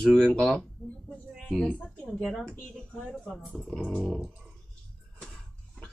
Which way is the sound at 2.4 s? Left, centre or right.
Centre.